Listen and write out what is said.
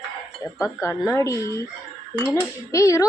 எப்பா கண்ணாடி. என்ன? ஏய்.